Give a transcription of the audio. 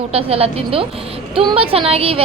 ಊಟ ಎಲ್ಲ ತಿಂದು ತುಂಬ ಚೆನ್ನಾಗಿ.